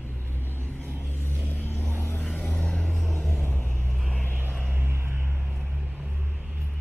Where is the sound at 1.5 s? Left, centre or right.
Left.